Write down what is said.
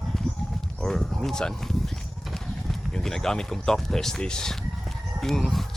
Or minsan, yung ginagamit kong talk test is yung